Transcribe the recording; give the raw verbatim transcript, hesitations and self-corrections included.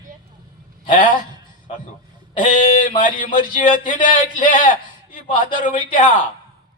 હે? સાચું. એ મારી મરજી હતી ને એટલે ઈ પાદર વૈટ્યા.